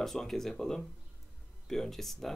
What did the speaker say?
Son kez yapalım. Bir öncesinden.